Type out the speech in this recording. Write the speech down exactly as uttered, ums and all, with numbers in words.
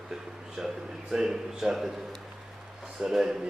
Виключатель і цей виключатель середній.